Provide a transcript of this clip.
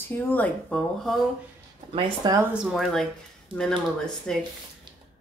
Too like boho. My style is more like minimalistic.